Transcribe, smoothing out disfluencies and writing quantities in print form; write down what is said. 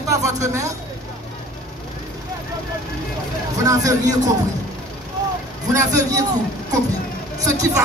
Pas votre mère? Vous n'avez rien compris. Vous n'avez rien compris. Ce qui va.